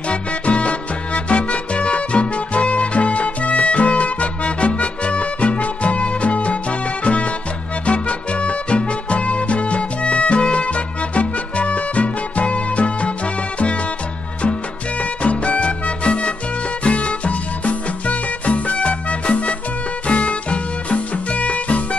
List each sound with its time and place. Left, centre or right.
0.1 s music: left
15.0 s music: left